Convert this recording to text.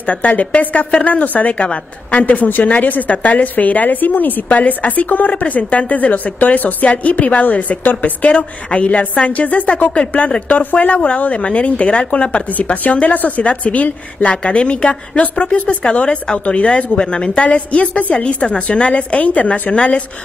Estatal de Pesca, Fernando Saadé Kabat. Ante funcionarios estatales, federales y municipales, así como representantes de los sectores social y privado del sector pesquero, Aguilar Sánchez destacó que el plan rector fue elaborado de manera integral con la participación de la sociedad civil, la académica, los propios pescadores, autoridades gubernamentales y especialistas nacionales e internacionales,